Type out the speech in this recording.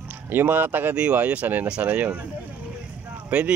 Yung mga taga-Diwayo, sanay na sanay yun. Pwede.